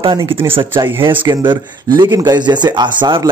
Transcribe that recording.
पता नहीं कितनी सच्चाई है इसके अंदर, लेकिन गाइस जैसे आसार।